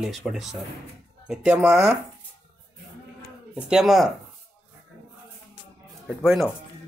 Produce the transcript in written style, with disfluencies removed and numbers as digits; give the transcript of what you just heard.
వేసి పడేస్తారు. నిత్యమ్మా, నిత్యమ్మా, ఎటుపోయినావు?